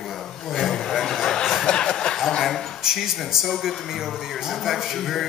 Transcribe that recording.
Well. And she's been so good to me over the years. In fact, the very